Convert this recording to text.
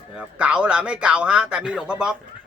นะครับเก๋าเหรอไม่เก่าฮะ แต่มีหลวงพ่อบล็อก